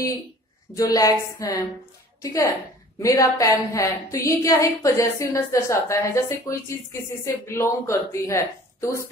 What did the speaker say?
जो लेग्स हैं, ठीक है, मेरा पेन है, तो ये क्या है, एक पजेसिवनेस दर्शाता है। जैसे कोई चीज किसी से बिलोंग करती है तो उस